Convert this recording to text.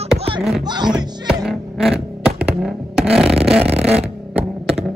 Holy shit!